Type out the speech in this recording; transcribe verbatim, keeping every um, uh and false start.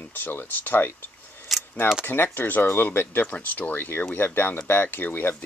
Until it's tight. Now connectors are a little bit different story here. We have down the back here we have the